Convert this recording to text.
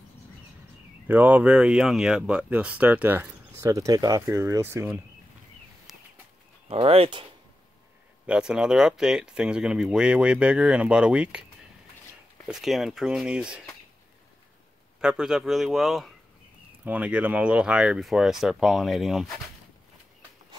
They're all very young yet, but they'll start to take off here real soon. All right, that's another update. Things are going to be way, way bigger in about a week. Just came and pruned these peppers up really well. I want to get them a little higher before I start pollinating them.